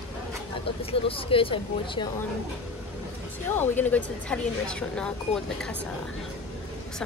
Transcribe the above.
I got this little skirt I bought here on. So yeah, we're gonna go to the Italian restaurant now called La Casa.